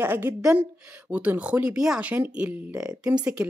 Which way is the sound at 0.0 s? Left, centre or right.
Right.